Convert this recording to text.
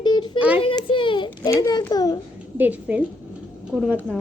Date fail হয়ে গেছে, এই দেখো। ডেট ফেল, কোনো বাত না।